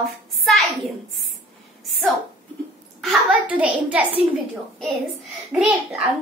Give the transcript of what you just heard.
Of science. So, our today interesting video is green plant.